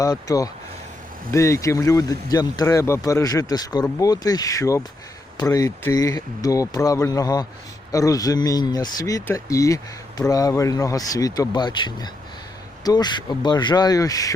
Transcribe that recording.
Багато деяким людям треба пережити скорботи, щоб прийти до правильного розуміння світа і правильного світобачення. Тож бажаю, щоб